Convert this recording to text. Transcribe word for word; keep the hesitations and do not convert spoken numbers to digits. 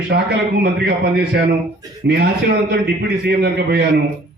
శాఖలకు మంత్రిగా పనిచేశాను. మీ ఆశీర్వాదంతో డిప్యూటీ సీఎం దాకా పోయాను.